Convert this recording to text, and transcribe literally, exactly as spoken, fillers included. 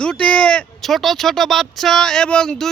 দুটি ছোট ছোট বাচ্চা এবং দুই।